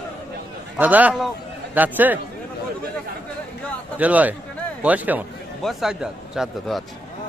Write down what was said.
দাদা যাচ্ছে? জেল ভাই, বয়স কেমন? বয়স 4 দাঁত। 4 দাঁত, আচ্ছা।